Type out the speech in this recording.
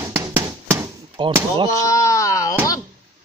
Artık aç. Hop.